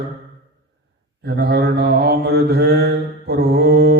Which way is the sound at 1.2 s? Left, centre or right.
Right.